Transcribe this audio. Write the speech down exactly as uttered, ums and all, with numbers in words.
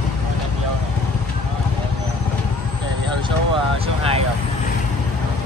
Vô nè. Cái này bị hư số số hai rồi.